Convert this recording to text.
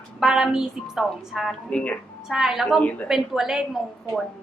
บารมี 12 ชั้น นี่ไง ใช่ แล้วก็ อย่างนี้เลย เป็นตัวเลขมงคล